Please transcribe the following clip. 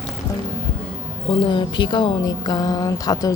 오늘 비가 오니까 다들.